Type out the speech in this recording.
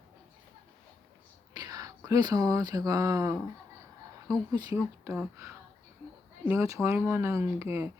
그래서 제가 너무 지겹다. 내가 좋아할 만한 게.